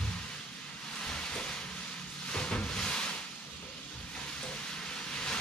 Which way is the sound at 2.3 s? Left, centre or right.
Left.